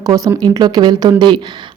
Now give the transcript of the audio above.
కోసం ఇంట్లోకి వెళ్తుంది.